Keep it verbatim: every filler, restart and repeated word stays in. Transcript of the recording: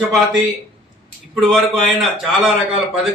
పక్షపాతి. ఇప్పుడు వరకు ఆయన చాలా రకాల పథకాలు.